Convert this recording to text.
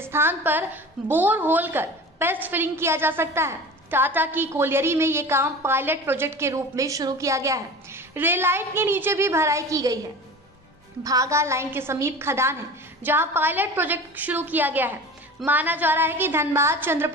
स्थान पर bore hole कर पेस्ट फिलिंग किया जा सकता है। टाटा की कोलियरी में ये काम पायलट प्रोजेक्ट के रूप में शुरू किया गया है। रेल लाइन के नीचे भी भराई की गई है। भागा लाइन के समीप खदान है, जहां पायलट प्रोजेक्ट शुरू किया गया है। माना जा रहा है कि धनबाद चंद्रपुर।